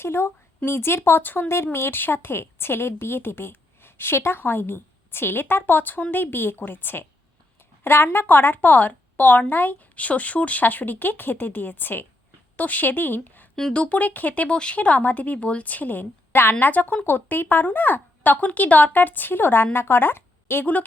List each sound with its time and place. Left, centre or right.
0.0 s speech: left
1.5 s a woman's voice: left